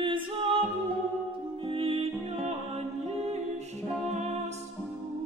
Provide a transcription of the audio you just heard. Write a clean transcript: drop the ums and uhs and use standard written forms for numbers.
Зовут меня несчастную.